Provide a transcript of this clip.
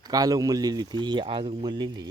काल उमललेली ती, ही आज उमललेली.